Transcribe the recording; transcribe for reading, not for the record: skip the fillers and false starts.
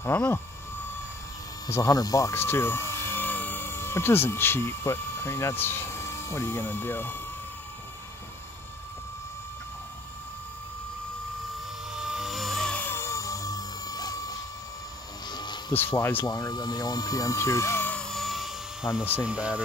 I don't know. It was $100 too, which isn't cheap, but I mean, that's, what are you gonna do? This flies longer than the OMP M2 on the same battery.